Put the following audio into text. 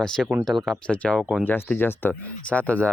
500 quintal कापसाची आवक होऊन जास्तीत जास्त 7,000.